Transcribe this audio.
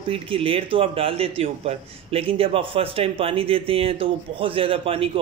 पीट की लेयर तो आप डाल देते हो ऊपर, लेकिन जब आप फर्स्ट टाइम पानी देते हैं तो वो बहुत ज़्यादा पानी को।